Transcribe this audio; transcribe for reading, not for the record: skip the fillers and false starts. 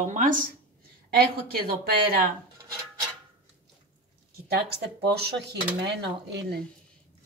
Μας. Έχω και εδώ πέρα, κοιτάξτε πόσο χυμένο είναι.